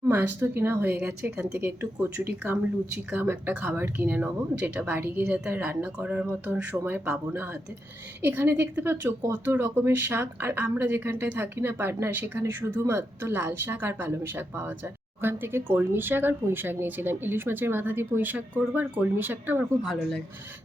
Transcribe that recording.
মাছ তো কেনা হয়ে গেছে, এখান থেকে একটু কচুরি কাম লুচি কাম একটা খাবার কিনে নেবো, যেটা বাড়ি গিয়ে যাতে আর রান্না করার মতন সময় পাবো না হাতে। এখানে দেখতে পাচ্ছ কত রকমের শাক, আর আমরা যেখানটায় থাকি না পাটনা, সেখানে শুধুমাত্র লাল শাক আর পালং শাক পাওয়া যায়। ওখান থেকে কলমি শাক আর পুঁই শাক নিয়েছিলাম। ইলিশ মাছের মাথা দিয়ে পুঁই শাক করবো, আর কলমি শাকটা আমার খুব ভালো লাগে।